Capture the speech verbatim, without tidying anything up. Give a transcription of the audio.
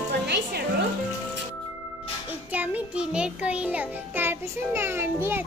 বনাইছে আৰু। এতিয়া আমি ডিনাৰ কৰিলোঁ, তাৰপিছত মেহেন্দি।